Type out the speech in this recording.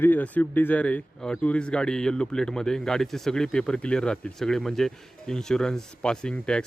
Swift Dzire आहे, tourist गाडी, yellow प्लेटमध्ये. गाडीचे सगळे पेपर क्लिअर राहतील सगळे, म्हणजे insurance, passing, tax.